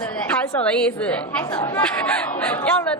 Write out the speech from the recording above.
对不对？拍手的意思。拍手。要轮。